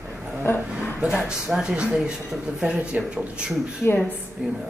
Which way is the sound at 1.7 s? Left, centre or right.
Centre.